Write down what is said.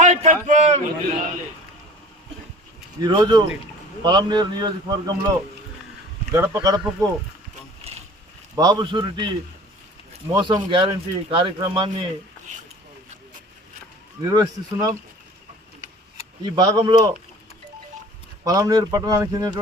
నాయకత్వం. ఈరోజు పలమనేరు నియోజకవర్గంలో గడప గడపకు బాబు ష్యూరిటీ మోసం గ్యారంటీ కార్యక్రమాన్ని నిర్వహిస్తున్నాం. ఈ భాగంలో పలమనేరు పట్టణానికి చెందినటువంటి